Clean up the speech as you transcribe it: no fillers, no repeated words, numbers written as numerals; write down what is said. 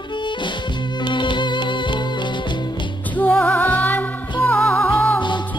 春风。